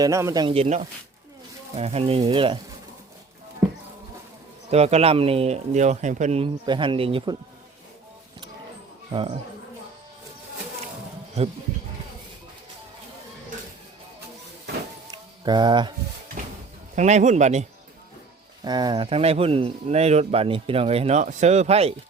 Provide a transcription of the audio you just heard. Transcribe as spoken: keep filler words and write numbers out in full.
เนาะมันจังเย็นเนาะ อ่าหั่นอยู่นี่แหละ แต่ว่ากะหล่ำนี่เดี๋ยวให้เพิ่นไปหั่นเองอยู่พุ่น อ่า ฮึบ กะ ทางในพุ่นบัดนี้ อ่าทางในพุ่นในรถบัดนี้พี่น้องเอ้ยเนาะเซอร์ไพรส์